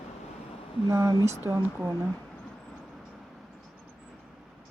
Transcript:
На місто Анкона.